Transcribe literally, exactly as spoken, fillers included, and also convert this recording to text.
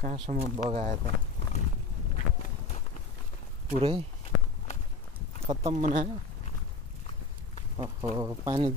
कहाँसम्म बगायो त, पुरै खत्तम बनायो। ओहो, पानी।